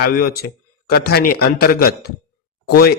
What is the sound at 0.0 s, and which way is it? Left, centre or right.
Speech, left.